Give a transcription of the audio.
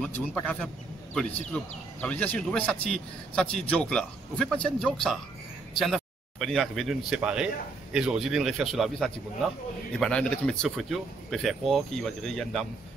Dimoun pa kapav fer politik, savedir si nou trouve sa ti joke la. Ou fer pa ti enn joke sa. Ti enn Li arive, nou separe, e zordi li refer so lavi, sa dimoun la, e bann la inn remet so foto, pe fer krwar ki, on va dire, li enn dam.